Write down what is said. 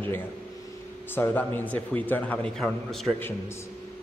it. So that means if we don't have any current restrictions,